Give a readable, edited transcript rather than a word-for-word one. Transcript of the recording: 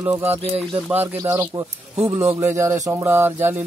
लोग आते हैं इधर, बाहर के दारों को खूब लोग ले जा रहे हैं, सोमड़ा जाली।